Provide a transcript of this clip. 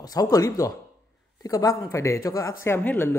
6 clip rồi. Thì các bác cũng phải để cho các bác xem hết lần lượt.